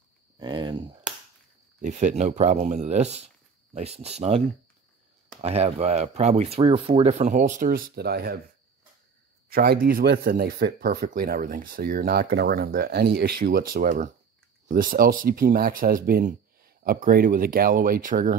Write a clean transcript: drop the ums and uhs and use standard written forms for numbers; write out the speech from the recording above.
And they fit no problem into this. Nice and snug. I have probably 3 or 4 different holsters that I have tried these with, and they fit perfectly and everything. So you're not going to run into any issue whatsoever. This LCP Max has been upgraded with a Galloway trigger.